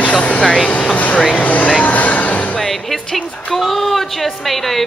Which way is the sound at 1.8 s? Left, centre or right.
Left.